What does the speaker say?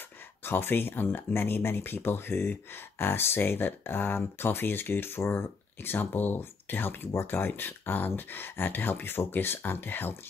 coffee, and many, many people who say that coffee is good, for example, to help you work out and to help you focus and to help